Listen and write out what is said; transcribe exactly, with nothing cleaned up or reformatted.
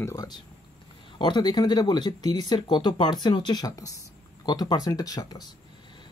দেওয়া আছে। অর্থাৎ এখানে যেটা বলেছে তিরিশের কত পার্সেন্ট হচ্ছে সাতাশ, কত পার্সেন্টেজ সাতাশ।